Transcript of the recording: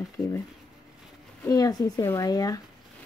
Aquí ven. Y así se vaya.